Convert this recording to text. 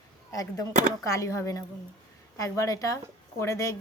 একদম কোনো কালি হবে না বন্ধু। একবার এটা করে দেখ।